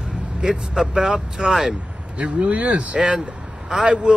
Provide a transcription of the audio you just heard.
It's about time. It really is. And I will.